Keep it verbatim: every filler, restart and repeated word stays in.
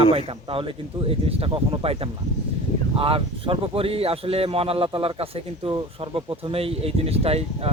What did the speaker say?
পাইতাম তাহলে কিন্তু এই জিনিসটা কখনো পাইতাম না। আর সর্বোপরি আসলে মহান আল্লাহ তাআলার কাছে কিন্তু সর্বপ্রথমেই এই জিনিসটাই।